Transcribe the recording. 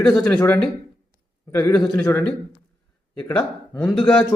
Videos వచ్చినాయి చూడండి. ఇక్కడ వీడియోస్ వచ్చినాయి చూడండి. ఇక్కడ ముందుగా.